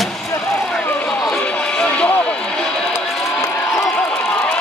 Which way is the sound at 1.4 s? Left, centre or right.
Centre.